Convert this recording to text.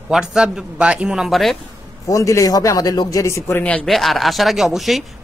WhatsApp বা imo নাম্বারে phone দিলেই হবে, আমাদের লোক যে রিসিভ করে নিয়ে আসবে। আর আসার আগে অবশ্যই